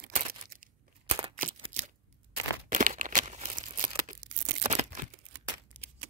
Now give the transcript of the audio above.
(no speech)